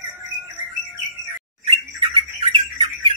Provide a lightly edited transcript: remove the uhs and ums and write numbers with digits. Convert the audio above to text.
(no speech)